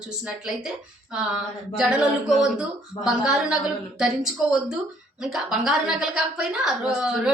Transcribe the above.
చూసినట్లయితే జడలు అల్లుకోవద్దు, బంగారు నగలు ధరించుకోవద్దు. ఇంకా బంగారు నగలు కాకపోయినా.